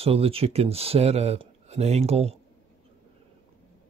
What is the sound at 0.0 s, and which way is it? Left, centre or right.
Speech, right.